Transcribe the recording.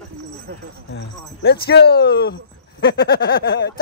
Let's go.